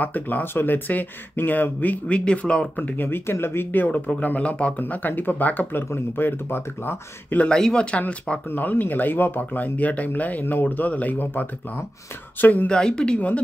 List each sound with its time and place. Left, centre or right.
0.0 s speech: left
2.1 s speech: centre
3.1 s speech: left
7.4 s speech: centre
8.5 s speech: left
12.6 s speech: centre